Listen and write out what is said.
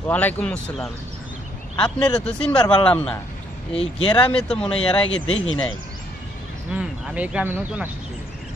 ওয়ালাইকুম আসসালাম। আপনারা তো চিনবার পারলাম না, এই গ্রামে তো মনে হয় এর আগে দেখি নাই। আমি এই গ্রামে নতুন আসছি।